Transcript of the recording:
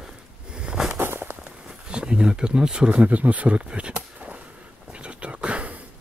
Не на 15:40, на 15:45. Это так.